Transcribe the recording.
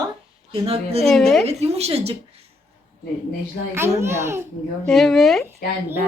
Yanaklarında evet, yumuşacık. Necla'yı görmüyor artık, görmüyor. Evet. Yani ben.